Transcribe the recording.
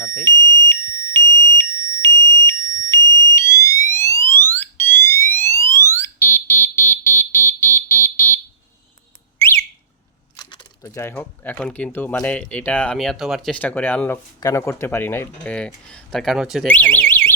সাথেই। তো যাই হোক, এখন কিন্তু মানে এটা আমি এতবার চেষ্টা করে আনলক কেন করতে পারি নাই, তার কারণ হচ্ছে যে এখানে।